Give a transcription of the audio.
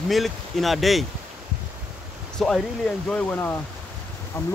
Milk in a day. So I really enjoy when I'm